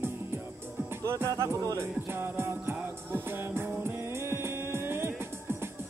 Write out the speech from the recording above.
তোর ছাড়া থাকবো কেমনে? ছাড়া থাকবো কেমনে?